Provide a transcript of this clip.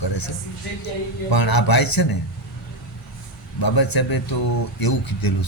કરે છે. પણ આ ભાઈ છે ને, બાબા સાહેબે તો એવું કીધેલું.